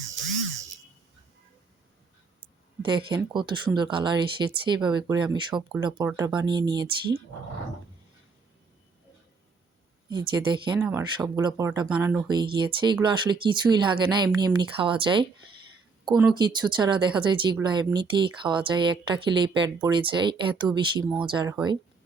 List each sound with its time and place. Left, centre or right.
2.8 s speech: centre
10.1 s speech: centre
10.8 s speech: centre
16.3 s speech: centre